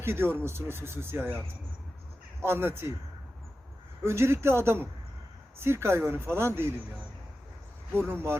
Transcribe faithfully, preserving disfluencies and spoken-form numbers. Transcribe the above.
Ediyor musunuz hususi hayatımı? Anlatayım. Öncelikle adamım. Sirk hayvanı falan değilim yani. Burnum var,